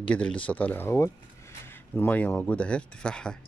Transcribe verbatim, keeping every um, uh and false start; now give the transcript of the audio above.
الجدر لسه طالع اهوت، المية موجودة اهي، ارتفاعها.